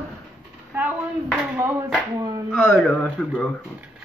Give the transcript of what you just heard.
That one's the lowest one. Oh no, that's a gross one.